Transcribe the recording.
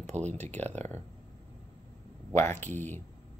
Pulling together wacky,